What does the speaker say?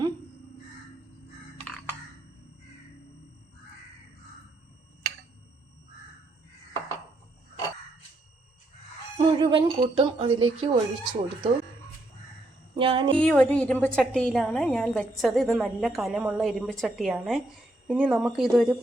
മുഴുവൻ കൂട്ടും അതിലേക്ക് ഒഴിച്ചു കൊടുത്തു. ഞാൻ ഈ ഒരു ഇരുമ്പ് ചട്ടിയിലാണ് ഞാൻ വെച്ചത്. ഇത് നല്ല കനമുള്ള ഇരുമ്പ് ചട്ടിയാണ്. ഇനി നമുക്കിതൊരു